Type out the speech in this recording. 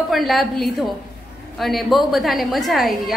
પણ લાભ લીધો અને બહુ બધાને મજા આવી.